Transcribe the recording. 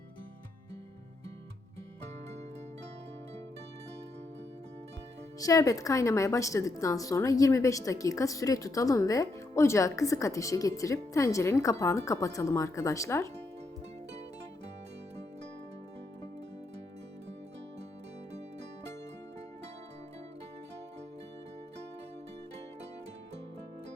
Şerbet kaynamaya başladıktan sonra 25 dakika süre tutalım ve ocağı kısık ateşe getirip tencerenin kapağını kapatalım arkadaşlar.